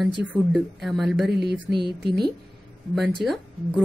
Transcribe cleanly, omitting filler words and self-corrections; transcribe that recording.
మంచి ఫుడ్, ఆ మల్బరీ లీవ్స్ని తిని మంచిగా గ్రో.